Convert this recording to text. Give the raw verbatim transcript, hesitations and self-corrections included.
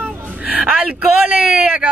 ¡Al cole!